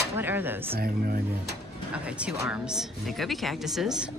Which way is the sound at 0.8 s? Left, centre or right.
Right.